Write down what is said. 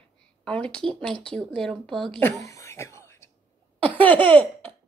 I want to keep my cute little buggy. Oh my god.